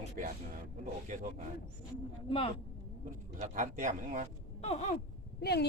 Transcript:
28นะมันบ่ออกเกียร์ทองหา บ่ มันสถานแต้มมันยังมา เอ้าเอ้าเรื่อง